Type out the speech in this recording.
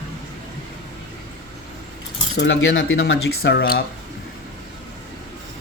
So, lagyan natin ng Magic Sarap.